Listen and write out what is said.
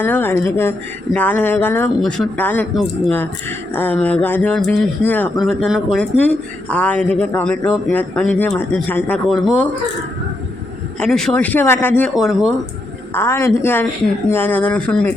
আর এদিকে ডাল হয়ে গেল, মুসুর ডাল একটু গাজর বিনস দিয়ে অপূর্বের জন্য করেছি। আর এদিকে টমেটো পেঁয়াজ পানি দিয়ে মাছের ঝালটা করবো, একটু সর্ষে বাটা দিয়ে করবো। আর এদিকে আমি পেঁয়াজ আদা রসুন।